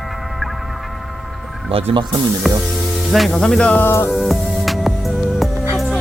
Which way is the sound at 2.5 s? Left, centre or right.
Centre.